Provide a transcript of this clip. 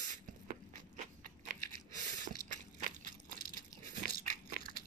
(no speech)